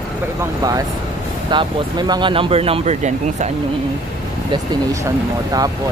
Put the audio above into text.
Iba-ibang bus. Tapos may mga number-number din kung saan yung destination mo. Tapos